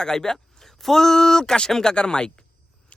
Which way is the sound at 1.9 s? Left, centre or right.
Left.